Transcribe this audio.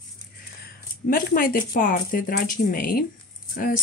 Merg mai departe, dragii mei.